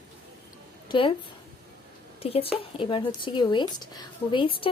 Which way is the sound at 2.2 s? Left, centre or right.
Left.